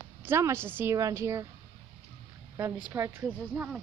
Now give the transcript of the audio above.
There's not much to see around here, around these parts, because there's not much.